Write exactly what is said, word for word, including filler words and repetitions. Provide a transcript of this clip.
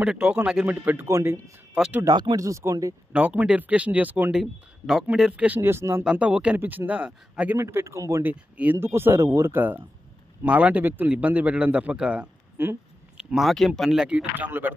Token agreement పెట్టుకోండి. First document చూసుకోండి, document verification చేసుకోండి. డాక్యుమెంట్ వెరిఫికేషన్ చేస్తున్నంత అంతా ఓకే అనిపించిందా అగ్రిమెంట్ పెట్టుకోబోండి. ఎందుకు సార్ ఊరక మాలాంటి వ్యక్తులను ఇబ్బంది పెట్టడం తప్పక మాకేం పని లేక యూట్యూబ్ ఛానల్ పెడతాం.